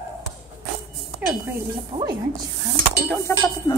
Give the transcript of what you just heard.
You're a great little boy, aren't you? Huh? Oh, don't jump up in the